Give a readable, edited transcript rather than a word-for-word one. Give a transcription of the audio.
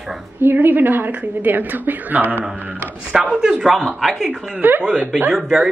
You don't even know how to clean the damn toilet. No, no, no, no, no. Stop with this drama. I can clean the toilet, but you're very